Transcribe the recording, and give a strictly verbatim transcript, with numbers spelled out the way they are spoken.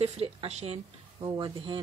تفرق عشان هو دهان.